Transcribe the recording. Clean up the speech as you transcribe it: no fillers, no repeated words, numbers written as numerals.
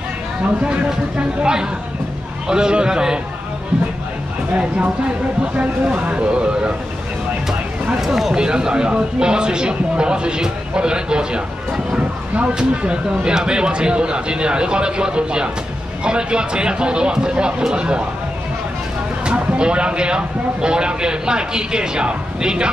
炒菜锅不粘锅啊！乐乐走。哎，炒菜锅不粘锅啊！好来啦。给咱来啦！我随手，我随手，我袂共你高啥。你若买我车囤啊，真正，你看欲叫我囤啥？看欲叫我车遐土土，我囤予你看。无人价哦，无人价，莫计价数，你讲。